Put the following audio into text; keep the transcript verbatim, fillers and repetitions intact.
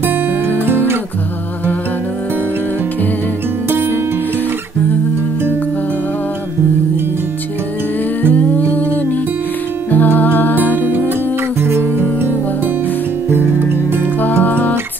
無我抜けて無我夢中になる不安が。